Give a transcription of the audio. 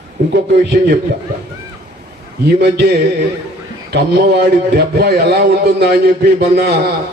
ఇంకొక విషయం చెప్తా. ఈ మధ్య కమ్మవాడి దెబ్బ ఎలా ఉంటుందా అని చెప్పి మొన్న